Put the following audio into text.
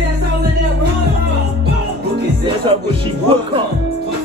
That's all in that one. Book his ass, I wish he would come.